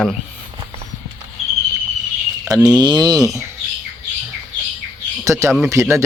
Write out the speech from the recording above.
อันนี้ ถ้าจำไม่ผิดน่าจะ